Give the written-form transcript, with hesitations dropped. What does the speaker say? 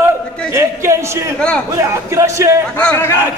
81, 1100.